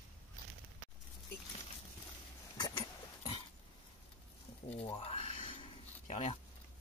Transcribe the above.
看看，哇，漂亮！